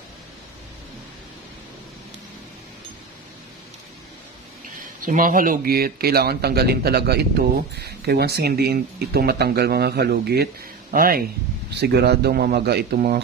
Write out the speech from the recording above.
So mga kalugit, kailangan tanggalin talaga ito. Kaya once hindi ito matanggal mga kalugit, ay siguradong mamaga ito mga